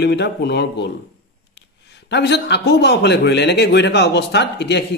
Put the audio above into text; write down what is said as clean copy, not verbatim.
Kilometre পুনৰ গ'ল। তাৰপিছত আকৌ বাওঁফালে ঘূৰিলে। এনেকৈ গৈ থকা অৱস্থাত এতিয়া সি